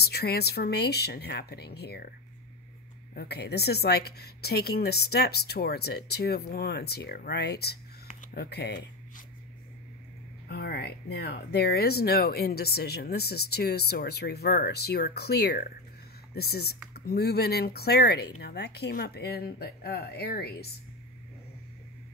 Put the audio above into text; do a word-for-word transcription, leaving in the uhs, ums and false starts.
Transformation happening here. Okay, this is like taking the steps towards it. Two of Wands here, right? Okay. All right, now there is no indecision. This is Two of Swords reverse. You are clear. This is moving in clarity. Now that came up in the, uh, Aries.